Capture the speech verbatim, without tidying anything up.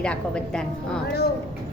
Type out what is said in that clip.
રાખો બધાને. હા.